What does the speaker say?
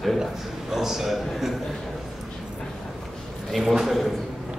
Very nice. Well said. Any more questions?